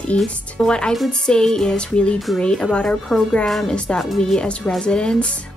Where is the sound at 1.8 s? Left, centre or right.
Left.